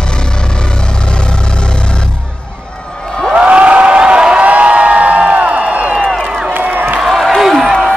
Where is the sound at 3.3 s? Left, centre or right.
Right.